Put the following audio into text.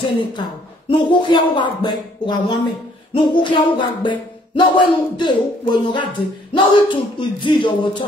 Nukukia ugagbe ugawame. Nukukia ugagbe. No when you dey when you got no we to di your water.